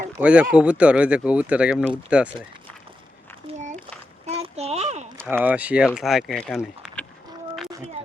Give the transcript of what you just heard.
ওই যে কবুতর, ওই যে কবুতরটা কেমন উঠতে আছে। হ্যাঁ, শিয়াল থাকে এখানে।